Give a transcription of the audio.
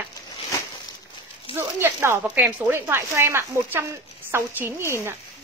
Giữ nhiệt đỏ và kèm số điện thoại cho em ạ, 169.000 ạ.